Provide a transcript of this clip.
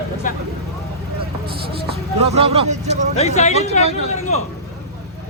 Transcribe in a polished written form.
Bro bro bro. സൈഡിൽ ഇറങ്ങോ.